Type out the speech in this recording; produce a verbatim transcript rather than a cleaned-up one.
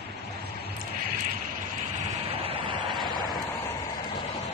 (no speech)